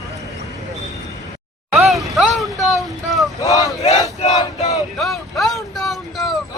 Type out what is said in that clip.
Down, down, down, down. Congress down, down. Down, down, down, down.